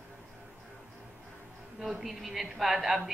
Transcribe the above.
2-3 minute बाद आप।